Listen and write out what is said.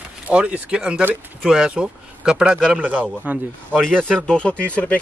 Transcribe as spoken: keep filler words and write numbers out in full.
और इसके अंदर जो है सो कपड़ा गर्म लगा हुआ। हाँ जी। और ये सिर्फ दो सौ तीस रुपए।